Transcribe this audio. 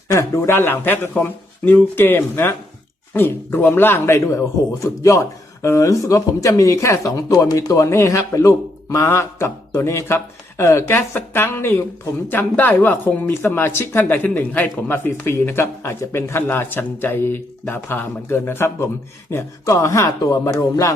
ดูด้านหลังแพ็คครับผม New Game นะ นี่รวมร่างได้ด้วย โอ้โห สุดยอด รู้สึกว่าผมจะมีแค่ 2 ตัวมีตัวนี้ครับเป็นรูปม้ากับตัวนี้ครับแก๊สสกังนี่ผมจำได้ว่าคงมีสมาชิกท่านใดท่านหนึ่งให้ผมมาฟรีๆนะครับ อาจจะเป็นท่านราชันใจดาภาเหมือนกันนะครับผมเนี่ยก็ 5 ตัวมารวมร่าง